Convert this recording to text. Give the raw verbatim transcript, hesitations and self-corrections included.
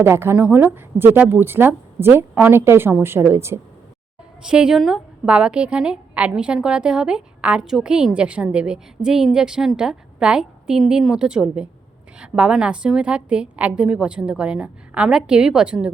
দেখানো হলো, যেটা বুঝলাম যে অনেকটাই সমস্যা রয়েছে। সেই জন্য বাবাকে এখানে অ্যাডমিশান করাতে হবে আর চোখে ইঞ্জেকশান দেবে, যে ইঞ্জেকশানটা প্রায় তিন দিন মতো চলবে। বাবা নার্সিংহোমে থাকতে একদমই পছন্দ করে না, আমরা কেউই পছন্দ।